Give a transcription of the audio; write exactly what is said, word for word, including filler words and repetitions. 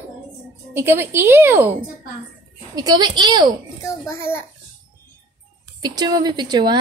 Ikaw ba, ew! Ikaw ba, ew! Ikaw bahala. Picture mo, be picture. One.